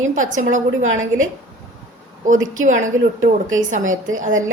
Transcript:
പച്ചമുളക് കൂടി വേണമെങ്കിൽ ഒതുക്കി വേണമെങ്കിൽ ഇട്ട് കൊടുക്കുക ഈ സമയത്ത്. അതല്ല.